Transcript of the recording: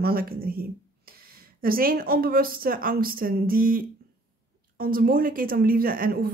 Mannelijke energie. Er zijn onbewuste angsten die onze mogelijkheid om liefde en